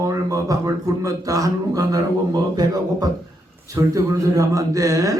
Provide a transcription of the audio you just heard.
오늘 뭐 밥을 굶었다, 하늘로 가느라고 뭐 배가 고파, 절대 그런 소리 하면 안 돼.